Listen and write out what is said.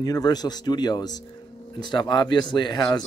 Universal Studios and stuff. Obviously, it has